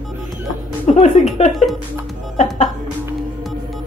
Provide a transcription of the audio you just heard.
Was it good?